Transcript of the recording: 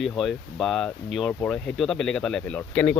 হয় বা নিয়ৰ পৰে, সেইটো এটা বেলেগ এটা লেভেলৰ। কেনেকুৱা।